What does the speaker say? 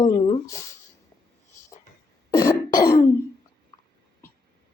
Oynuyor.